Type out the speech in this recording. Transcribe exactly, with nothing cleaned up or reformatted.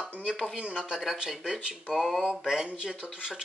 Nie powinno tak raczej być, bo będzie to troszeczkę